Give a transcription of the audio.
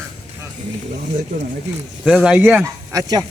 যাই গিয়া। আচ্ছা।